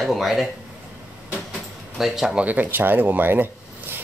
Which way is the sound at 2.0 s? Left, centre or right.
Centre.